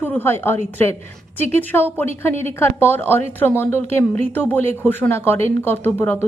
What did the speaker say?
শুরু হয় অরিত্রের। চিকিৎসা ও পরীক্ষা নিরীক্ষার পর অরিত্র মণ্ডলকে মৃত বলে ঘোষণা করেন কর্তব্যরত।